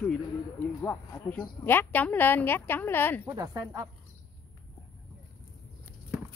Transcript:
You go up, I push you. Gác chống lên, gác chống lên. Put the sand up.